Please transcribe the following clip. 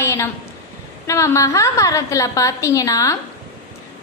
நம்ம மகாபாரதத்தில் பார்த்தீங்கன்னா.